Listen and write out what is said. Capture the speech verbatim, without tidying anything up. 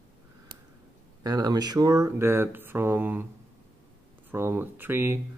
And I'm sure that from, from three.